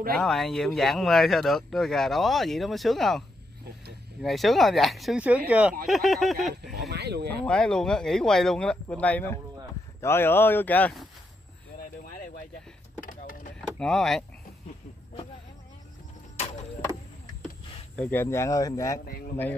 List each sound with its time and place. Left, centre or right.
0.1 s speech: centre
6.7 s speech: right
7.4 s speech: centre
13.0 s a sound: left
13.7 s speech: centre
17.9 s speech: centre